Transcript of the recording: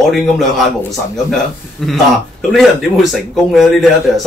亂咁兩眼無神咁樣啊！咁呢人點會成功咧？呢啲一定係。